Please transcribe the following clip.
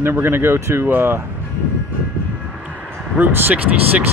And then we're going to go to Route 66